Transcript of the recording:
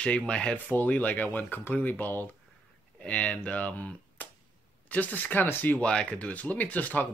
Shaved my head fully, like I went completely bald, and just to kind of see why I could do it. So let me just talk.